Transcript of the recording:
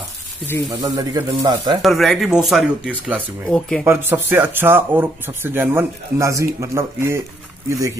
जी, मतलब लड़ी का डंडा आता है। और वैरायटी बहुत सारी होती है इस क्लासिक में। ओके। पर सबसे अच्छा और सबसे जेन्युइन नाजी, मतलब ये देखिए।